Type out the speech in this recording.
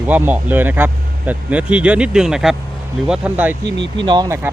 ว่าเหมาะเลยนะครับ แต่เนื้อที่เยอะนิดนึงนะครับ หรือว่าท่านใดที่มีพี่น้องนะครับ